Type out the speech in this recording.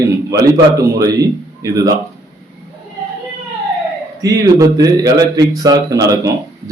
வழிபாட்டு முறை இதுதான். தீ விபத்து, எலக்ட்ரிக் ஷாக் நடக்கும்.